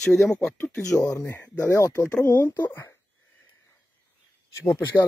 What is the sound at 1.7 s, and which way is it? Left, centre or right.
Speech, left.